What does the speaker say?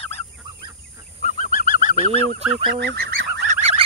Beautiful.